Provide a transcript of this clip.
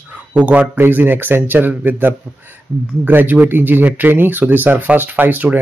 who got placed in Accenture with the graduate engineer trainee. So these are first five students.